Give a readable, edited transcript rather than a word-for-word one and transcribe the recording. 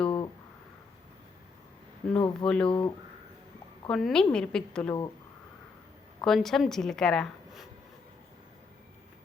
నువ్వులు, కొన్ని మిరపిత్తులు, కొంచెం జీలకర్ర.